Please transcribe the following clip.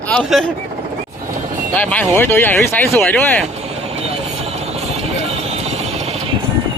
เอาเลย ได้ไหมโหยตัวใหญ่เฮ้ยไซส์สวยด้วย